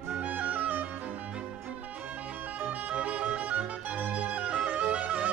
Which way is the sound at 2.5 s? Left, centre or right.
Right.